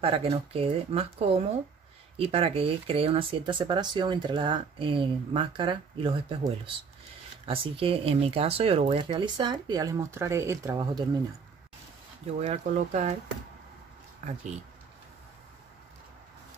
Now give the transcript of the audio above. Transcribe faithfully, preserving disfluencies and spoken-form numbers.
Para que nos quede más cómodo y para que cree una cierta separación entre la eh, máscara y los espejuelos. Así que en mi caso yo lo voy a realizar y ya les mostraré el trabajo terminado. Yo voy a colocar aquí.